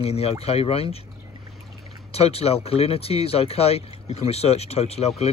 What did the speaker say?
In the okay range. Total alkalinity is okay. You can research total alkalinity.